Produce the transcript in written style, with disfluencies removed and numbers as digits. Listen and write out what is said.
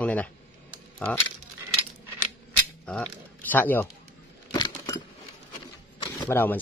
Này nè. Đó. Đó, sát vô. Bắt đầu mình.